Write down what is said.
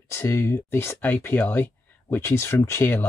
to this API, which is from Cheerlight.